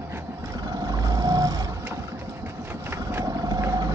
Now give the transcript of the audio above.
(no speech)